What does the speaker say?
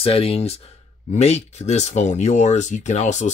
Settings. Make this phone yours. You can also